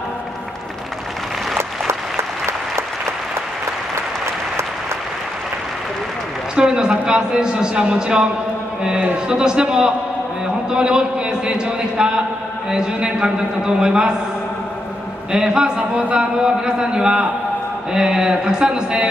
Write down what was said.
一人のサッカー選手としてはもちろん、人としても、本当に大きく成長できた10年間だったと思います。ファン、サポーターの皆さんには、たくさんの声援。